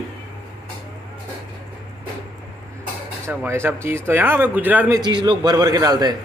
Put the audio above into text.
अच्छा भाई साहब चीज़ तो यहाँ पे गुजरात में चीज़ लोग भर भर के डालते हैं।